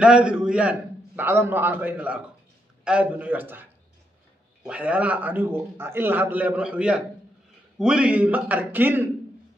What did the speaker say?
Naadir weeyaan dhacdo noocan oo kale in la arko, aad bayna u yar tahay. Waxyaalaha anigu aan ilaa hadda leeban wax weeyaan, weligay ma arkin.